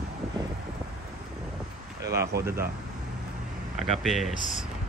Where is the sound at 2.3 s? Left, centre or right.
Right.